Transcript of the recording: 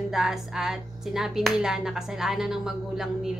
Das at sinabi nila na kasalanan ng magulang nila.